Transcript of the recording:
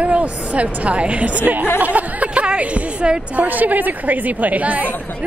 We're all so tired. Yeah. The characters are so tired. Horseshoe Bay is a crazy place. Like,